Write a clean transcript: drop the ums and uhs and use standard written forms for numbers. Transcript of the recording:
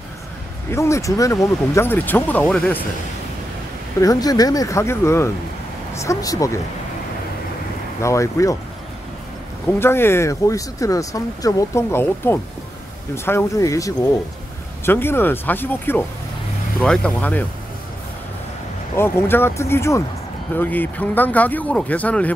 이 동네 주변에 보면 공장들이 전부 다 오래됐어요. 그리고 현재 매매 가격은 30억에 나와 있고요. 공장의 호이스트는 3.5톤과 5톤 지금 사용 중에 계시고, 전기는 45km 들어와 있다고 하네요. 공장 같은 기준 여기 평당 가격으로 계산을 해.